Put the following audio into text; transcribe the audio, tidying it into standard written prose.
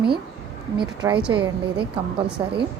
మీరు ట్రై చేయండి ఇది కంపల్సరీ.